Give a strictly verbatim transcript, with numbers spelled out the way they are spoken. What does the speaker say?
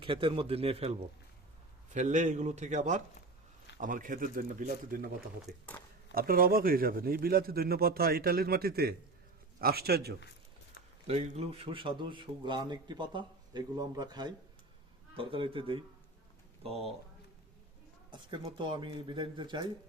ক্ষেতের মধ্যে নিয়ে ফেলবো, ফেললে এগুলো থেকে আবার আমার ক্ষেতের জন্য বিলাতি ধন্যপাতা হবে। আপনারা অবাক হয়ে যাবেন, এই বিলাতি ধন্যপাতা ইটালির মাটিতে, আশ্চর্য। তো এইগুলো সুস্বাদু সুঘ্রাণ একটি পাতা, এগুলো আমরা খাই, তরকারিতে দেই। তো আজকের মতো আমি বিদায় নিতে চাই।